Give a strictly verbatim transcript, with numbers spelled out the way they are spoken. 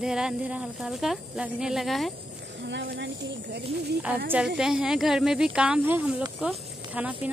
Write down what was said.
अंधेरा अंधेरा हल्का हल्का लगने लगा है। खाना बनाने के लिए घर में भी काम है। अब चलते हैं, घर में भी काम है हम लोग को, खाना पीना।